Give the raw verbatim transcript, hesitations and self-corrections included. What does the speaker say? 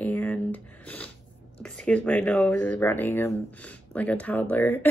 And excuse my nose is running, I'm like a toddler.